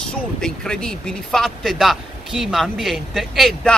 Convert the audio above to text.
Assurde, incredibili, fatte da Kyma Ambiente e da